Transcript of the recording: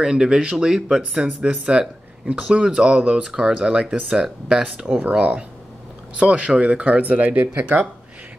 Individually, but since this set includes all those cards, I like this set best overall. So I'll show you the cards that I did pick up.